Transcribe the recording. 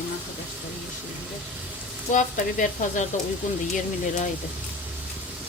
Arkadaşlar yeşil biber. Bu hafta biber pazarda uygundu, 20 liraydı.